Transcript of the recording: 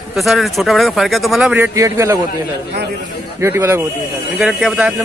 तो सर छोटा बड़ा का फर्क है तो मतलब रेट भी अलग होती है सर, रेट भी अलग होती है सर। इनका रेट क्या बताया आपने?